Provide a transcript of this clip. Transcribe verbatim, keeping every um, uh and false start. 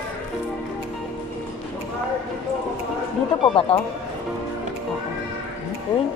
Dito po ba to? Okay. Thank